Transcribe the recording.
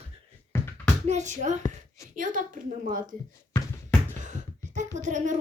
М'яча і отак приймати. Так ви тренуєтеся.